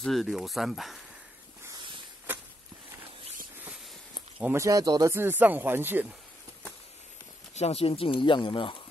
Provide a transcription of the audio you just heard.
是柳杉吧？我们现在走的是上环线，像仙境一样，有没有？